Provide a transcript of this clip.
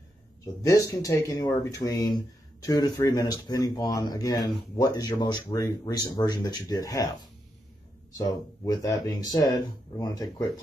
So this can take anywhere between 2 to 3 minutes, depending upon, again, what is your most recent version that you did have. So with that being said, we're going to take a quick pause.